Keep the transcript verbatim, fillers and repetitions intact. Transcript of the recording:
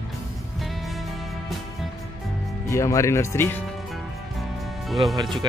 ये हमारी नर्सरी पूरा भर चुका है।